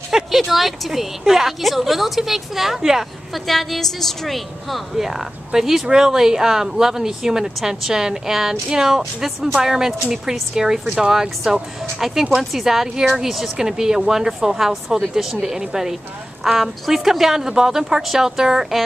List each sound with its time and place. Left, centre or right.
0.1 s a woman's voice: centre
3.4 s a woman's voice: centre